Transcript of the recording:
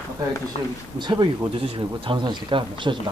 아까 얘기했듯이 여기 좀 새벽이고 늦은 시간이고 장사하시니까 목소리 좀.